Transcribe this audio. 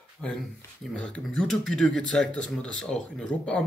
Jemand hat im YouTube-Video gezeigt, dass man das auch in Europa